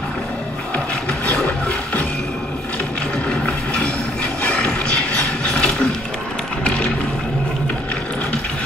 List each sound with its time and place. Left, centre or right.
1.2 s music: left
3.3 s a sound: centre
6.6 s music: centre